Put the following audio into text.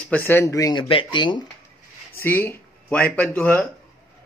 Person doing a bad thing. See what happened to her?